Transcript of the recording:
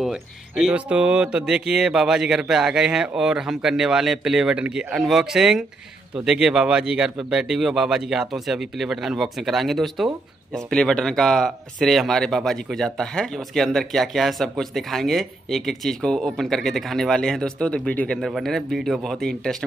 दोस्तों तो देखिए बाबा जी घर पे आ गए हैं और हम करने वाले हैं प्ले बटन की अनबॉक्सिंग। तो देखिए बाबा जी घर पे बैठे हुए और बाबा जी के हाथों से अभी play button unboxing कराएंगे दोस्तों। इस प्ले बटन का श्रेय हमारे बाबा जी को जाता है कि उसके अंदर क्या क्या है सब कुछ दिखाएंगे, एक एक चीज़ को ओपन करके दिखाने वाले हैं दोस्तों। तो वीडियो के अंदर बने रहे, वीडियो बहुत ही इंटरेस्टिंग।